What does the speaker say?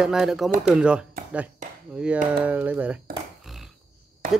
Hiện nay đã có một tuần rồi. Đây, mới lấy về đây. Rất.